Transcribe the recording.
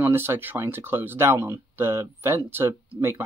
On this side trying to close down on the vent to make my